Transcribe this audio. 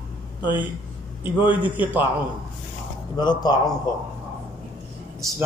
Toi ibá óilde ki taun, ibáre taun hoó.